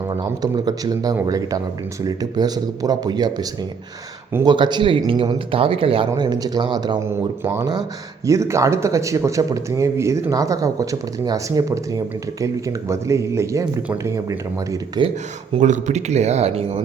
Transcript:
நாம் தமிழர் கட்சியிலேருந்து அவங்க விலகிட்டாங்க அப்படின்னு சொல்லிட்டு பேசுகிறது பூரா பொய்யா பேசுகிறீங்க. உங்கள் கட்சியில் நீங்கள் வந்து தாவேக்கால் யார் வேணால் இணைஞ்சிக்கலாம், அதில் அவங்க விருப்பம். ஆனால் எதுக்கு அடுத்த கட்சியை கொச்சப்படுத்துறீங்க, எதுக்கு நாதகாவை கொச்சப்படுத்துறீங்க, அசிங்கப்படுத்துறீங்க அப்படின்ற கேள்விக்கு எனக்கு பதிலே இல்லை. ஏன் இப்படி பண்ணுறீங்க அப்படின்ற மாதிரி இருக்குது. உங்களுக்கு பிடிக்கலையா? நீங்கள் வந்து.